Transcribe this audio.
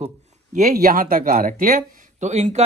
ये यहां तक आ रहा है, क्लियर। तो इनका।